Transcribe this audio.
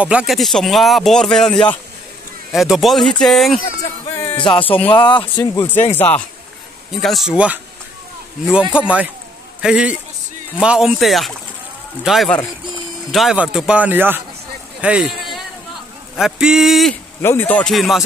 Blanket hi 50 bawr vel a ni a, double hi cheng 150, single cheng 100 in kan su a, nuam khawp mai. Hei hi ma awm te a driver tupa a ni a, hei pi lo ni tawh thin mahse.